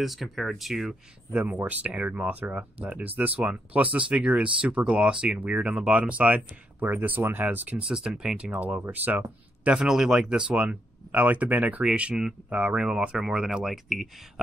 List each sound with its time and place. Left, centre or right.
0.0 s speech: centre
1.3 s speech: right
1.7 s speech: right
6.8 s speech: right
7.7 s speech: centre
8.4 s speech: right
9.7 s speech: centre